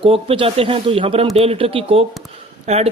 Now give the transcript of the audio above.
Coke पे जाते हैं तो यहाँ पर हम 1.5 लीटर की कोक ऐड।